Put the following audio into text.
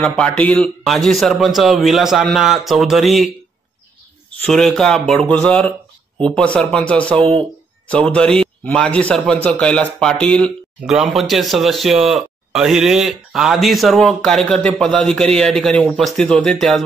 पाटील, माजी सरपंच विलास अण्णा चौधरी, सुरेखा बडगुजर, उपसरपंच सौ चौधरी, माजी सरपंच कैलास पाटील, ग्रामपंचायत सदस्य अहिरे आदी सर्व कार्यकर्ते पदाधिकारी या ठिकाणी उपस्थित होते. त्याच.